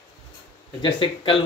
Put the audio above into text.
जैसे कल।